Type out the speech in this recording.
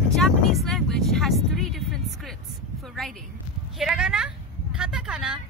The Japanese language has three different scripts for writing: hiragana, katakana,